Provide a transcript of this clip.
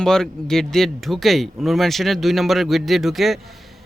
নম্বর gate দিয়ে ঢুকেই, নূর ম্যানশনের 2 নম্বরের গেট দিয়ে ঢুকে।